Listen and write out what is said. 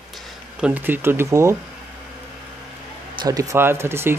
23, 24, 35, 36.